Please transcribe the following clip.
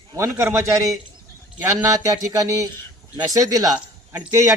One कर्मचारी यांना त्या ठिकाणी मेसेज दिला आणि ते या.